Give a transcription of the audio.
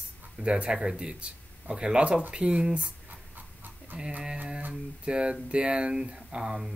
the attacker did. Okay, lots of pings, and then.